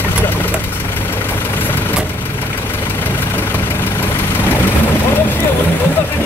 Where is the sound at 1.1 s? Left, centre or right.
Left.